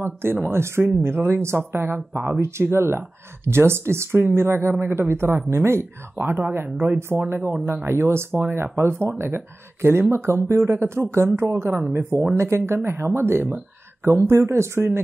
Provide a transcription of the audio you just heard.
තියෙනවා screen මිරරින් software එකක් පාවිච්චි කරලා just screen mirror කරන එකට විතරක් නෙමෙයි, ඔයාට ඔයාගේ Android phone එක ඕනනම් iOS phone එක, Apple phone එක කෙලින්ම කම්පියුටර් එක through control කරන්න. මේ ෆෝන් එකෙන් කරන හැමදේම කම්පියුටර් ස්ක්‍රීන්.